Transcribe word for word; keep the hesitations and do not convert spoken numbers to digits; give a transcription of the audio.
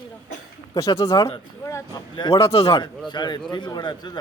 कशाचं झाड? आपल्या वडाचं झाड. शाळेतील वडाचं झाड.